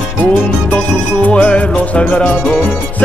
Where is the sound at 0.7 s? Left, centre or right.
Left.